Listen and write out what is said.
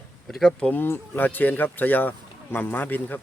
สวัสดีครับผมราเชนครับฉายาหม่ำม้าบินครับ